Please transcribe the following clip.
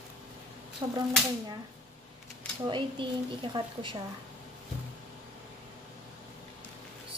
Sobrang laki niya. So, I think, ika-cut ko siya.